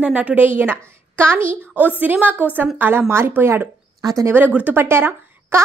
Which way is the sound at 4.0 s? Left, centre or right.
Right.